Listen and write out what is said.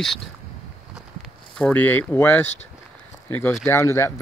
East, 48 west, and it goes down to that